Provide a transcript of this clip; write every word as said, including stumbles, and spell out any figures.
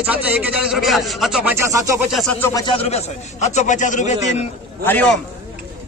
सातशे एक्केचाळीस रुपया, सातशे पचास, सातशे पचास, सातशे पचास रुपया, सातशे पचास रुपये तीन. हरिओम.